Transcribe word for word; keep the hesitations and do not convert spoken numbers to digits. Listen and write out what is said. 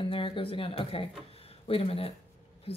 And there it goes again. Okay, wait a minute.